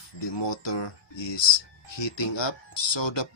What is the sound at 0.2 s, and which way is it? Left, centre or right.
Speech, left.